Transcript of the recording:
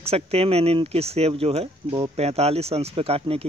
देख सकते हैं मैंने इनकी सेब जो है वो 45 अंश पे काटने की।